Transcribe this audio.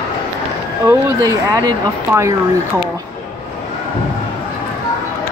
Oh, they added a fire recall.